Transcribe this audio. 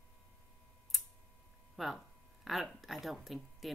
Well, I don't think